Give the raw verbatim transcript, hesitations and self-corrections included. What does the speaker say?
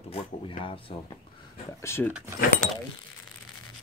To work what we have, so that should be fine.